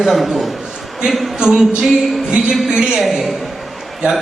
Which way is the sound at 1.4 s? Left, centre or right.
Centre.